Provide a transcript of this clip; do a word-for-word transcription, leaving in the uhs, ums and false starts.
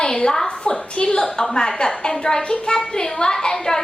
ล่าสุดที่หลุดออกมากับ Android KitKat หรือว่า Android.